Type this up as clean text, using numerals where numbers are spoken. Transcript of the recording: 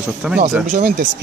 Esattamente? No, semplicemente.